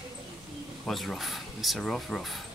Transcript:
Was rough. It's a rough, rough.